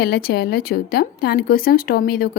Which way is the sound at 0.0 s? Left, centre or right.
Left.